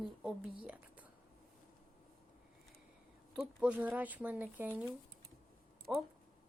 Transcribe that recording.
Об'єкт. Тут пожирач манекенів. Оп.